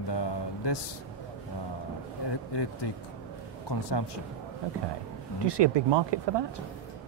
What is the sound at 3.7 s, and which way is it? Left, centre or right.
Speech, left.